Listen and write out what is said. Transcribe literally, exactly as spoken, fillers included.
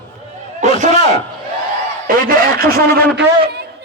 করছে না? এই যে একশো ষোলো জনকে।